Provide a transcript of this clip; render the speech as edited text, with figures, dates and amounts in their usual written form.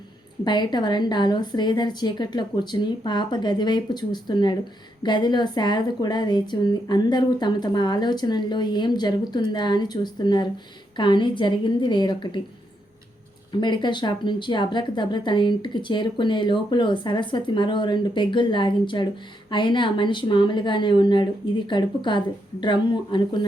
బయట వరండాలో శ్రీధర్ చీకట్లో కూర్చుని పాప గదివైపు చూస్తున్నాడు. గదిలో శారద కూడా వేచి ఉంది. అందరూ తమ తమ ఆలోచనల్లో ఏం జరుగుతుందా అని చూస్తున్నారు. కానీ జరిగింది వేరొకటి. మెడికల్ షాప్ నుంచి అబ్రకదబ్ర తన ఇంటికి చేరుకునే లోపులో సరస్వతి మరో రెండు పెగ్గులు లాగించాడు. అయినా మనిషి మామూలుగానే ఉన్నాడు. ఇది కడుపు కాదు, డ్రమ్ము అనుకున్నాడు.